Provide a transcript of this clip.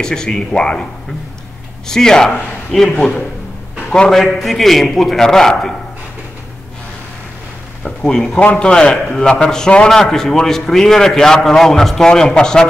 E se sì, in quali. Sia input corretti che input errati. Per cui un conto è la persona che si vuole iscrivere, che ha però una storia, un passato.